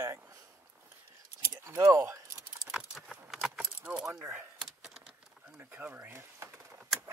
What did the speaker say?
I get no undercover here.